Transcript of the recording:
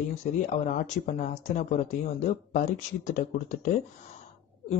சரி அவர் ஆட்சி பண்ண ஹஸ்தினாபுரத்தையும் வந்து பரீட்சித்திட்ட கொடுத்துட்டு.